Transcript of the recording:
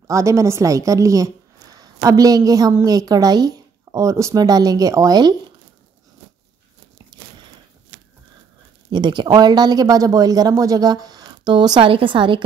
आधे मैंने सिलाई कर लिए। अब लेंगे हम एक कढ़ाई और उसमें डालेंगे ऑयल। ये देखिए, ऑयल डालने के बाद जब ऑयल गर्म हो जाएगा तो सारे के सारे।